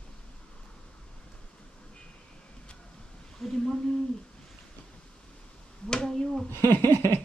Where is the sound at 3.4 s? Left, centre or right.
Centre.